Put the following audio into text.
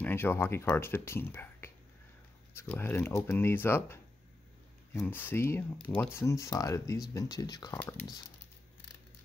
NHL Hockey Cards 15 pack. Let's go ahead and open these up and see what's inside of these vintage cards.